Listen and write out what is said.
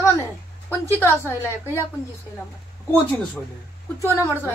ने कोन चीज तोरा सोहेलै? कहिया कोन चीज सोहेलै हमर? कोन चीज ने सोहेलै? कुछो नहि हमर।